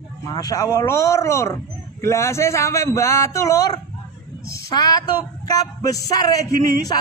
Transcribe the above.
Masya Allah, lur, lur. Gelasnya sampai batu, lur. Satu cup besar kayak gini.